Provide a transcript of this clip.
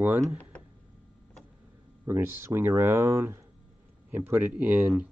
One. We're going to swing around and put it in.